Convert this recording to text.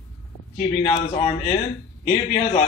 Keeping now this arm in. Even if he has an